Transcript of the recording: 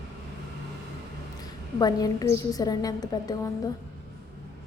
బనియన్ tree చూసారండి ఎంత పెద్దగా ఉందో.